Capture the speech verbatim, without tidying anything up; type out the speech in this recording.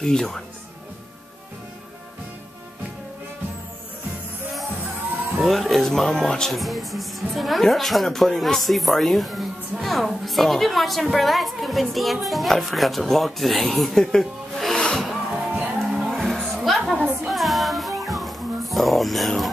What are you doing? What is Mom watching? You're not trying to put him to sleep, are you? No. See, oh. We've been watching burlesque. We've been dancing. I forgot to walk today. Whoa. Oh no.